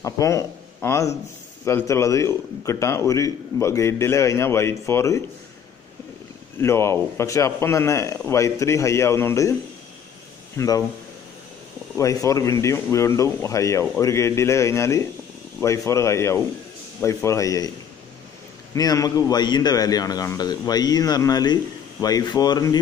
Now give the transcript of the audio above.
അപ്പോൾ ആ സ്ഥലത്തുള്ളത് കിട്ടാൻ ഒരു ഗേറ്റ് ഡിലേ കഴിഞ്ഞാൽ Y4 law ആവും. പക്ഷെ അപ്പം തന്നെ Y3 high ആവുന്നതുകൊണ്ട് എന്താവും? Y4 വീണ്ടും ഹൈ ആവും. ഒരു ഗേറ്റ് ഡിലേ കഴിഞ്ഞാൽ Y4 high ആവും. Y4 high ആയി. ഇനി നമുക്ക് വൈന്റെ വാല്യൂ ആണ് കാണേണ്ടത്. വൈ എന്ന് പറഞ്ഞാൽ Y4-ന്റെയും.